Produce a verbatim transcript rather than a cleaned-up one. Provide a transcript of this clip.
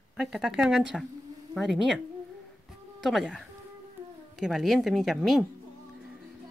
Ay, que te has quedado enganchada. Madre mía. Toma ya. Qué valiente mi Yasmín.